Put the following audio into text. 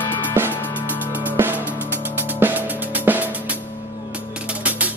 (no speech)